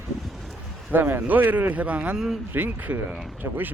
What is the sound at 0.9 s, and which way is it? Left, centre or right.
Speech, right.